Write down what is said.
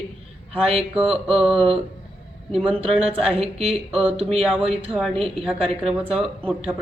हा एक निमंत्रणच आहे की तुम्ही यावं इथं आणि ह्या कार्यक्रमाचा मोठ्या.